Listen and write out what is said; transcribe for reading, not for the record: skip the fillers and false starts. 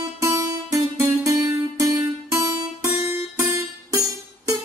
(no speech)